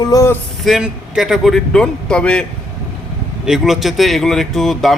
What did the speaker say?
Same ক্যাটাগরির drone, তবে এগুলোর চেয়ে এগুলোর একটু দাম।